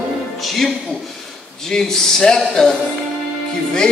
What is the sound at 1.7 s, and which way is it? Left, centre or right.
Speech, centre.